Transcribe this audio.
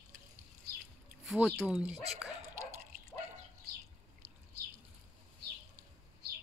Вот умничка.